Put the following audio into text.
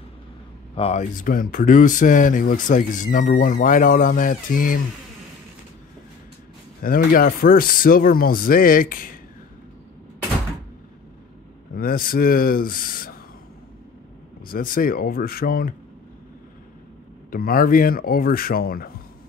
He's been producing. He looks like he's number one wideout on that team. And then we got our first silver mosaic. And this is, does that say Overshown? DeMarvion Overshown.